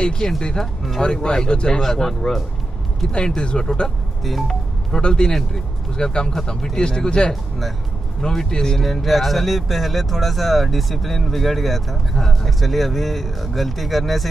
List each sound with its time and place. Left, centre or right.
0.0 s speech: left
1.8 s speech: centre
3.1 s speech: left
4.2 s speech: centre
4.9 s speech: centre
8.7 s speech: centre